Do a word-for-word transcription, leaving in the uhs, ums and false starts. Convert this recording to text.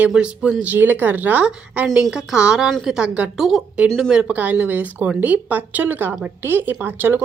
Table spoon జీలకర్ర and ఇంకా కారానికి తగ్గట్టు ఎండు మిరపకాయలను వేసుకోండి. పచ్చళ్ళు కాబట్టి ఈ పచ్చళ్ళు.